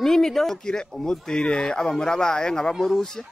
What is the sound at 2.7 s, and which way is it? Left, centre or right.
Speech, centre.